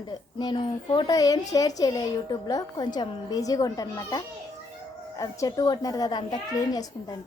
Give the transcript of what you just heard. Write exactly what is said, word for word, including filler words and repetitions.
నేను ఫోటో ఏం షేర్ చేయలేదు యూట్యూబ్లో, కొంచెం బిజీగా ఉంటాను అనమాట. చెట్టు కొట్టినారు కదా, అంతా క్లీన్ చేసుకుంటాను.